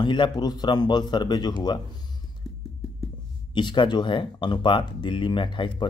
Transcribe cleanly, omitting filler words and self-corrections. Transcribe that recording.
महिला पुरुष श्रम बल सर्वे जो हुआ, इसका जो है अनुपात दिल्ली में 28।